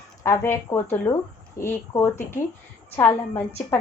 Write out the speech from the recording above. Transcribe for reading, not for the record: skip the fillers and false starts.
అవే కోతులు ఈ కోతికి చాలా మంచి పని.